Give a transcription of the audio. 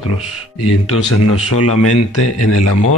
Y entonces no solamente en el amor.